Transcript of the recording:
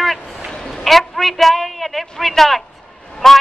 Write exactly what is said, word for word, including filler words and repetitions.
Every day and every night. My